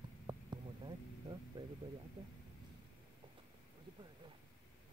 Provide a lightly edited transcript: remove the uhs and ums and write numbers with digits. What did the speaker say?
One more time, huh? For everybody out there. Where's the bird?